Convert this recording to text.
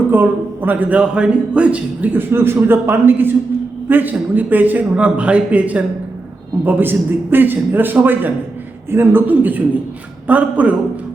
Protocol ওনাকে দেওয়া হয়নি? হয়েছে। উনি কি সুযোগ সুবিধা পাননি? কিছু পেয়েছেন, উনি পেয়েছেন, ওনার ভাই পেয়েছেন, ববি সিদ্দিক পেয়েছেন, এরা সবাই জানে, এখানে নতুন কিছু নেই। তারপরেও